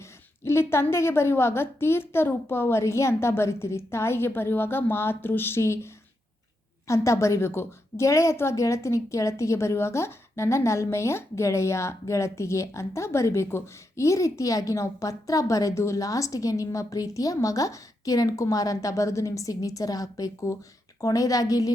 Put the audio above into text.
ಇಲ್ಲಿ ತಂದೆಗೆ ಬರೆಯುವಾಗ ತೀರ್ಥ ರೂಪವರಿಗೆ ಅಂತ ಬರಿತೀರಿ. ತಾಯಿಗೆ ಬರೆಯುವಾಗ ಮಾತೃಶ್ರೀ ಅಂತ ಬರಿಬೇಕು. ಗೆಳೆಯ ಅಥವಾ ಗೆಳತಿಗೆ ಬರೆಯುವಾಗ ನನ್ನ ನಲ್ಮೆಯ ಗೆಳೆಯ ಗೆಳತಿಗೆ ಅಂತ ಬರಿಬೇಕು. ಈ ರೀತಿಯಾಗಿ ನಾವು ಪತ್ರ ಬರೆದು ಲಾಸ್ಟಿಗೆ ನಿಮ್ಮ ಪ್ರೀತಿಯ ಮಗ ಕಿರಣ್ ಕುಮಾರ್ ಅಂತ ಬರೆದು ನಿಮ್ಮ ಸಿಗ್ನೇಚರ್ ಹಾಕಬೇಕು. ಕೊನೆಯದಾಗಿ ಇಲ್ಲಿ.